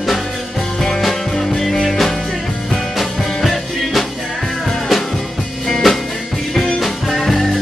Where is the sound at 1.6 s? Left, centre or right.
Centre.